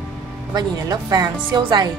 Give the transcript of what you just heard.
Và nhìn là lớp vàng siêu dày.